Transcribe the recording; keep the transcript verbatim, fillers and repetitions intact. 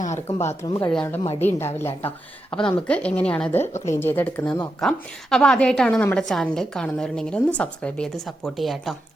ആർക്കും ബാത്റൂം കഴുകാനുള്ള മടി ഉണ്ടാവില്ല കേട്ടോ. അപ്പോൾ നമുക്ക് എങ്ങനെയാണത് ക്ലീൻ ചെയ്തെടുക്കുന്നത് നോക്കാം. അപ്പോൾ ആദ്യമായിട്ടാണ് നമ്മുടെ ചാനൽ കാണുന്നവരുണ്ടെങ്കിൽ ഒന്ന് സബ്സ്ക്രൈബ് ചെയ്ത് സപ്പോർട്ട് ചെയ്യാം കേട്ടോ.